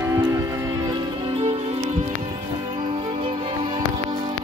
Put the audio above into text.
(no speech)